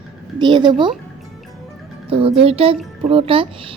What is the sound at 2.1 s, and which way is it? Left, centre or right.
Speech, right.